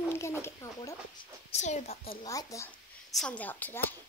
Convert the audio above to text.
I'm gonna get my water. Sorry about the light, the sun's out today.